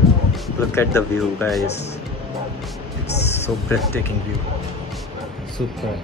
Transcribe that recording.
Look at the view, guys. It's so breathtaking view. Super.